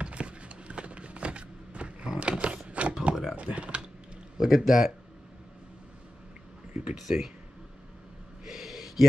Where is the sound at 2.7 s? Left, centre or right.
Right.